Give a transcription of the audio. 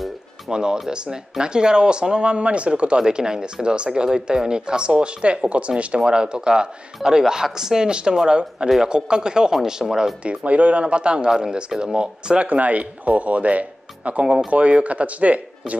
ものですね。亡骸をそのまんまにすることはできないんですけど、先ほど言ったように火葬してお骨にしてもらうとか、あるいは剥製にしてもらう、あるいは骨格標本にしてもらうっていう、いろいろなパターンがあるんですけども、辛くない方法で、今後もこういう形で自分。